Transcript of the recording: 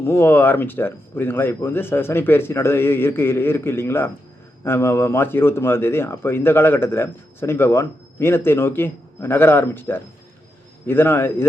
Move ஆக ஆரம்பிச்சிட்டார். புரியுதுங்களா? இப்போ வந்து சனி பெயர்ச்சி இருக்கு இல்லைங்களா? மார்ச் 23ஆம் தேதி. அப்போ இந்த காலகட்டத்தில் சனி பகவான் மீனத்தை நோக்கி நகர ஆரம்பிச்சிட்டார். இதனால்